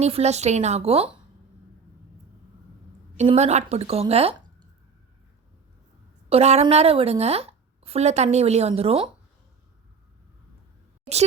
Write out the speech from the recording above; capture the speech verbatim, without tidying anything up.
தண்ணி ஃபுல்லாக ஸ்ட்ரெயின் ஆகும். இந்த மாதிரி நாட் போட்டுக்கோங்க. ஒரு அரை மணி நேரம் விடுங்க, ஃபுல்லாக தண்ணி வெளியே வந்துடும். நெக்ஸ்ட்.